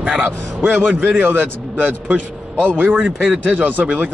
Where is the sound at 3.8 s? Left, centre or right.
Right.